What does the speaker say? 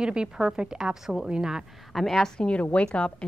You to be perfect? Absolutely not. I'm asking you to wake up and